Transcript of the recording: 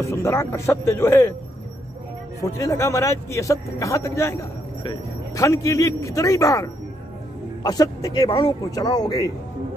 वसुंधरा का सत्य जो है, सोचने लगा महाराज कि ये सत्य कहां तक जाएगा। धन के लिए कितनी बार असत्य के बाणों को चलाओगे।